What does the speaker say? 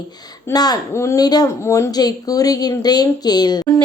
நான் உன்னிடம் ஒன்றை கூறுகின்றேன், கேள். உன்னை.